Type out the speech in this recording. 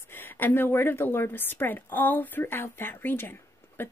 And the word of the Lord was spread all throughout that region. But